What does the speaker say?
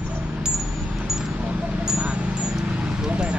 1, 2, xuống đây.